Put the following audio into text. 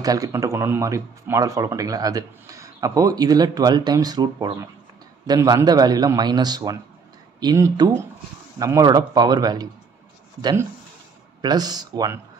Calculate பண்ணுற கொண்டு மாதிரி மாடல் ஃபாலோ பண்ணுறீங்களா அது. அப்போது இதில் 12 டைம்ஸ் ரூட் போடணும். தென் வந்த வேல்யூவில் -1 இன்டூ நம்மளோட power value, then +1.